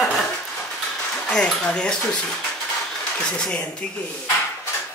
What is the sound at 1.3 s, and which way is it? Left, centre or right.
Speech, centre.